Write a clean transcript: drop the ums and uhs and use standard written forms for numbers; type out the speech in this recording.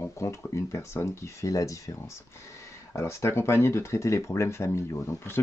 Rencontre une personne qui fait la différence. Alors, c'est accompagné de traiter les problèmes familiaux. Donc, pour ceux